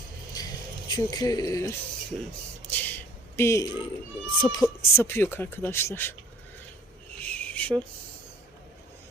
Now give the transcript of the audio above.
Çünkü bir sapı yok arkadaşlar. Şu.